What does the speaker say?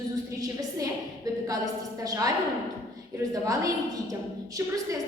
Зустрічі весни випікали з тіста жайворонки і роздавали їх дітям, щоб росли.